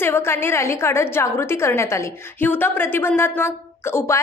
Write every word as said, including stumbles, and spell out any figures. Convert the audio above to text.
सेवकांनी रॅली काढत जागृती करण्यात आली. हिवताप प्रतिबंधात्मक उपाय.